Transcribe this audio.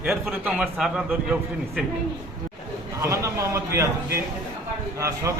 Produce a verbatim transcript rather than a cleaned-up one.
এরপরে তো আমার স্যাররা দরিয়া উপরে নিচে। আমার নাম মোহাম্মদ রিয়াজউদ্দিন। সব।